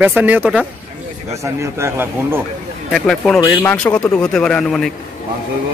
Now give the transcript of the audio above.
বেচার নিয়তটা? বেচার নিয়ত 1,15,000। 1,15,000। এর মাংস কতটুকু হতে পারে আনুমানিক? মাংস।